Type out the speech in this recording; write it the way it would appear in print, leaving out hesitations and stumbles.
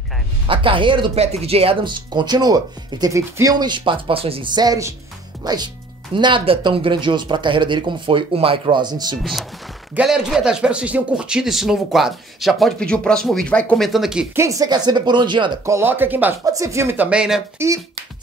A carreira do Patrick J. Adams continua. Ele tem feito filmes, participações em séries, mas nada tão grandioso para a carreira dele como foi o Mike Ross em Suits. Galera, de verdade, espero que vocês tenham curtido esse novo quadro. Já pode pedir o próximo vídeo, vai comentando aqui. Quem você quer saber por onde anda? Coloca aqui embaixo. Pode ser filme também, né? E